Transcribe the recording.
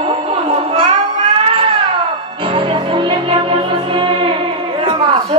ମାମୁଁ। ଇହାଦେ ଶୁନଲେ କେଁ ବୋଲୁଛେ? ଏ ମା,